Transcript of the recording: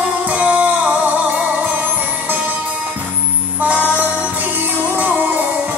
梦。